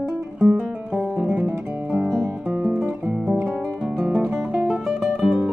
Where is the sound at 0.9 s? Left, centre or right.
Centre.